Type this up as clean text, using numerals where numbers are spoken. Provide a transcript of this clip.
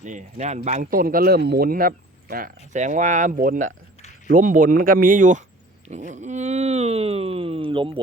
นี่นั่นบางต้นก็เริ่มหมุนครับแสดงว่าบนอ่ะ ล้มบนมันก็มีอยู่ ล้มบน